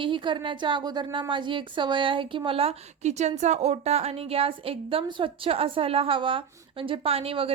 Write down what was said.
ही करण्याच्या अगोदर ना माझी एक सवय आहे की मला किचनचा ओटा आणि गॅस एकदम स्वच्छ असायला हवा, म्हणजे पाणी वगैरे.